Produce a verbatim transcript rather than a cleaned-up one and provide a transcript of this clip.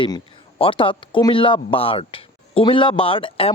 অর্থাৎ Comilla bird. Comilla bird.